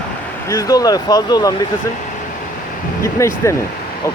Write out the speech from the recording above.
Yüzde olarak fazla olan bir kısım gitmek istemiyor.